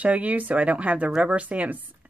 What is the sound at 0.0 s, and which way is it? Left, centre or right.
Speech, right.